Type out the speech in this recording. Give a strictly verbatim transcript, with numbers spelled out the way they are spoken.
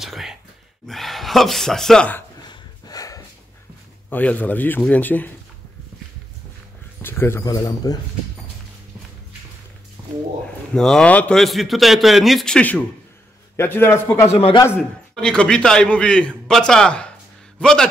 Czekaj. Hopsa, sa. O, jest woda, widzisz? Mówiłem ci. Czekaj, zapalę lampy. No, to jest, tutaj to jest nic, Krzysiu. Ja ci zaraz pokażę magazyn. Pani kobieta i mówi, baca, woda.